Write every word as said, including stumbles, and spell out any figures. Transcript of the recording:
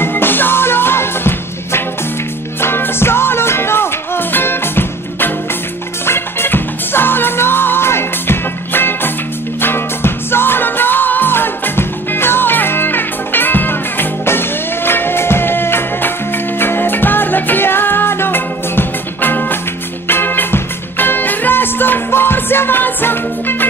Solo, solo noi, solo noi, solo noi, noi. E parla piano, il resto forse avanza.